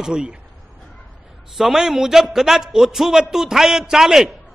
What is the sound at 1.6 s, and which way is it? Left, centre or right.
A man's voice, centre.